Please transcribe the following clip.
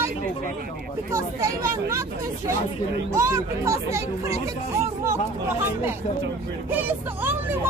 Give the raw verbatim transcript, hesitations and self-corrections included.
Because they were not Muslims or because they critiqued or mocked Muhammad. He is the only